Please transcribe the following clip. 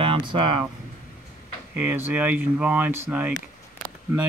Down south is the Asian Vinesnake.